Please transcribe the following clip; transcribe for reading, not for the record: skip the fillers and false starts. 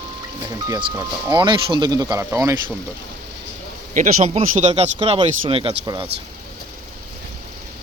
দেখেন পেঁয়াজ কালারটা অনেক সুন্দর, কিন্তু কালারটা অনেক সুন্দর। এটা সম্পূর্ণ সুতার কাজ করা, আবার স্টোনের কাজ করা আছে।